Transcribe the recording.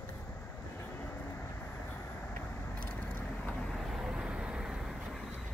(no speech)